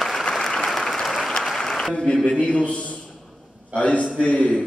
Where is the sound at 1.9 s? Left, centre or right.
Left.